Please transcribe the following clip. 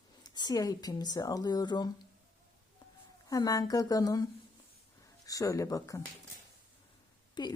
Siyah ipimizi alıyorum. Hemen gaganın şöyle bakın. Bir